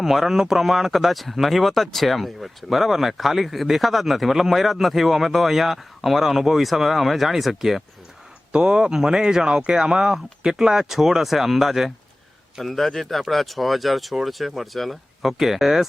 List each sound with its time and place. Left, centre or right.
0.0 s speech: centre
8.5 s speech: right; by 11.9 s centre
12.6 s speech: centre